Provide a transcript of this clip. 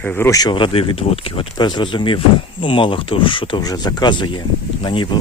Вирощував ради відводків, а тепер зрозумів, ну, мало хто що то вже заказує. На ній.